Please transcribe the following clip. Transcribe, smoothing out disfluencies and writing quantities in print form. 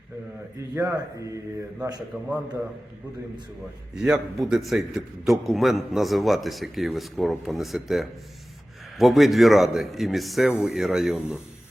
І я, і наша команда буде ініціювати. Як буде цей документ називатись, який ви скоро понесете в обидві ради, і місцеву, і районну?